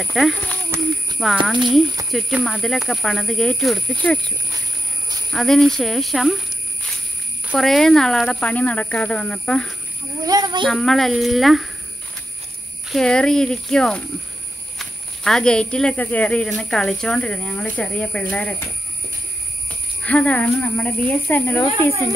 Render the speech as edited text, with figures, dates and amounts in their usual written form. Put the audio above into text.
വാങ്ങി ചുറ്റും മതിലൊക്കെ പണിത് ഗേറ്റ് പിടിപ്പിച്ച് വെച്ചു. അതിന് ശേഷം കുറേ നാളവിടെ പണി നടക്കാതെ വന്നപ്പോൾ നമ്മളെല്ലാം കയറിയിരിക്കും, ആ ഗേറ്റിലൊക്കെ കയറിയിരുന്ന് കളിച്ചോണ്ടിരുന്നു ഞങ്ങൾ ചെറിയ പിള്ളേരൊക്കെ. അതാണ് നമ്മുടെ BSNL ഓഫീസിന്റെ.